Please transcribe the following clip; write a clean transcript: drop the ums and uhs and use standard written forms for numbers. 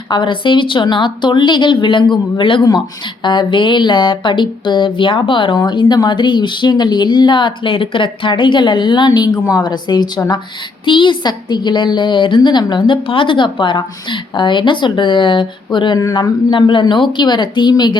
அவரை சேவிச்சோன்னா தொல்லைகள் விலகுமா. வேலை, படிப்பு, வியாபாரம் இந்த மாதிரி விஷயங்கள் எல்லாத்துல இருக்கிற தடைகள் எல்லாம் நீங்குமா அவரை சேவிச்சோன்னா. தீய சக்திகளில் இருந்து நம்மளை வந்து பாதுகாப்பாராம். என்ன சொல்கிறது, ஒரு நம்மளை நோக்கி வர தீமைகள்.